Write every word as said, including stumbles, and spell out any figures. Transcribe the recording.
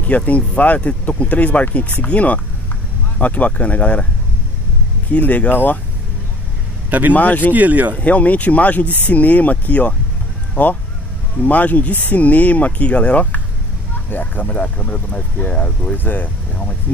Aqui, ó, tem vários, tem, tô com três barquinhos aqui seguindo, ó. Ó que bacana, galera. Que legal, ó. Tá vindo imagem, um jet ski ali, ó. Realmente imagem de cinema aqui, ó. Ó, imagem de cinema aqui, galera, ó. É, a câmera, a câmera do Mavic Air dois é, é realmente